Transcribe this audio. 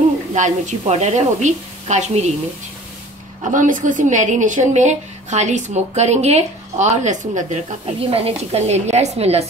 लाल मिर्ची पाउडर है, वो भी काश्मीरी मिर्च। अब हम इसको सिर्फ मैरिनेशन में खाली स्मोक करेंगे और लहसुन अदरक का। अब ये मैंने चिकन ले लिया, इसमें लहसुन।